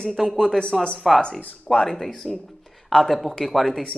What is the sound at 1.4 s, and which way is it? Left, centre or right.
Speech, left.